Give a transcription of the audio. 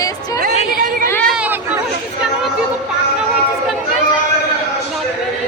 এসছে। তুই তো পাকা হয়েছিস কেন?